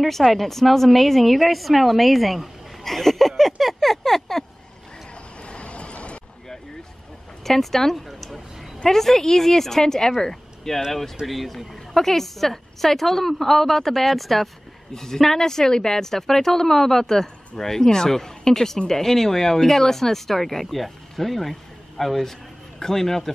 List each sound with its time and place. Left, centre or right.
0.2 s a woman's voice: centre
2.8 s a sound: centre
5.4 s vehicle: left
7.4 s a woman's voice: centre
8.8 s a woman's voice: centre
10.2 s a sound: centre
10.8 s a woman's voice: centre